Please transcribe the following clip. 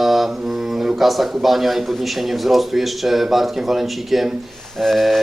Lukasa Kubania i podniesienie wzrostu jeszcze Bartkiem Walencikiem.